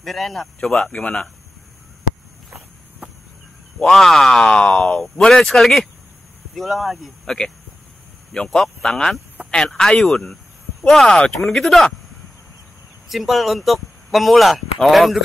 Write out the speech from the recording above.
Biar enak. Coba gimana? Wow. Boleh sekali lagi? Diulang lagi. Oke. Jongkok, tangan, and ayun. Wow, cuman gitu doang. Simple untuk pemula. Oh. Dan juga.